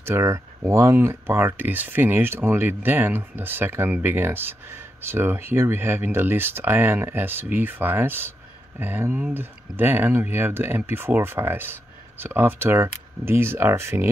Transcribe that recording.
After one part is finished, only then the second begins. So here we have in the list INSV files, and then we have the MP4 files. So after these are finished,